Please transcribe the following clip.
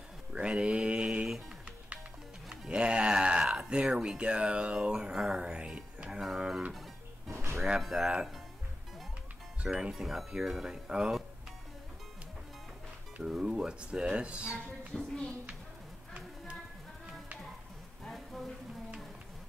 Ready? Yeah, there we go. Alright, grab that. Is there anything up here that I... Oh. Ooh, what's this? It's just me. I closed my eyes.